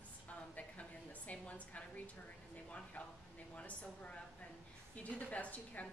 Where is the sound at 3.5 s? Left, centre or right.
Left.